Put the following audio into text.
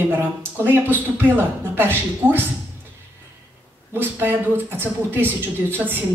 Коли я поступила на перший курс музпеду, а це був 1970.